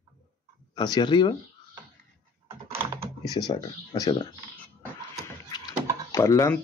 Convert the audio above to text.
Hacia arriba y se saca hacia atrás. Parlante.